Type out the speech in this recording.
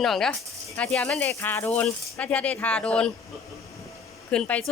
น้องเด้อ หาเทื่อมันได้ขาโดน หาเทื่อได้ท่าโดน ขึ้นไป